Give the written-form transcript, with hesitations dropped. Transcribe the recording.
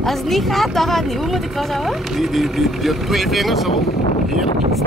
Als het niet gaat, dan gaat het niet. Hoe moet ik vasthouden? Die twee vingers zo. Hier.